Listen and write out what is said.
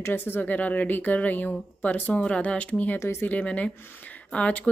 Dresses वगैरह ready कर रही हूँ। परसों राधाष्टमी है तो इसीलिए मैंने आज को।